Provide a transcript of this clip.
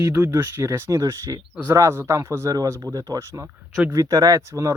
Йдуть дощі, рясні дощі. Зразу там фузаріоз буде точно. Чуть вітерець, воно.